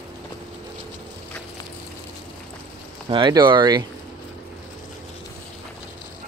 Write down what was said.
Hi, Dory.